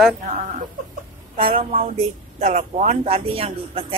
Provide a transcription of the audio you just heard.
Nah, kalau mau ditelepon tadi yang di.